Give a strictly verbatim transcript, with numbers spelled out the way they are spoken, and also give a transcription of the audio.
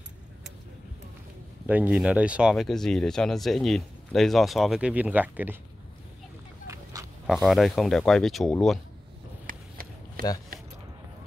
Đây nhìn ở đây so với cái gì để cho nó dễ nhìn. Đây do so với cái viên gạch cái đi. Hoặc ở đây không để quay với chủ luôn. Đây.